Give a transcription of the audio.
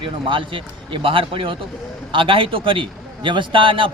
માલ છે એ બહાર પડ્યો હતો. આગાહી તો કરી, વ્યવસ્થાના.